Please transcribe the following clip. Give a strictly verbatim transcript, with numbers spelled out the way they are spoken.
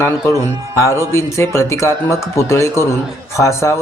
कडून आरोपींचे प्रतिकात्मक पुतळे करून फासावर.